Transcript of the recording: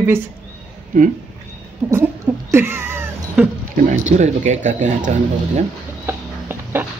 Pipis. Kan hancur aja pakai kakek celana kan.